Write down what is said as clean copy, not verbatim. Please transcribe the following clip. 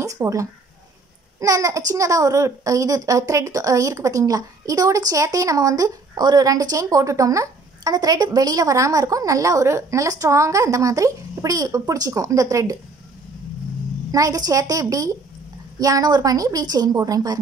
போடலாம். நான் சின்னதாக ஒரு இது த்ரெட் இருக்குது பார்த்தீங்களா, இதோடு சேர்த்தே நம்ம வந்து ஒரு 2 செயின் போட்டுட்டோம்னா அந்த த்ரெட் வெளியில் வராமல் இருக்கும். நல்லா ஸ்ட்ராங்காக இந்த மாதிரி இப்படி பிடிச்சிக்கும் இந்த த்ரெட்டு. நான் இதை சேர்த்தே இப்படி யானை ஒரு பண்ணி இப்படி செயின் போடுறேன் பாருங்க.